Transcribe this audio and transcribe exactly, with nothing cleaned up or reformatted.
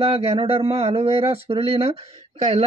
Ganoderma, aloe vera, spirulina, ఇంకా.